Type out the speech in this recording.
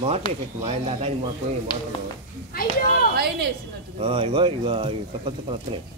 Motor వేసేసి మా ఆయన దాకా మా పోయి మోటార్. ఇగో ఇగో చుక్కలు చుక్కలు వస్తున్నాయి.